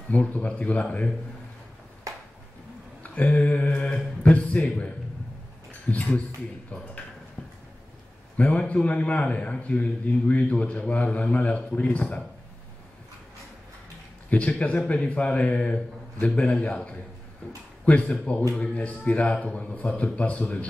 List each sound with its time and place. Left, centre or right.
0.1 s a man's voice: left
3.0 s a man's voice: left
7.4 s a sound: left
8.4 s a man's voice: left
14.6 s a man's voice: left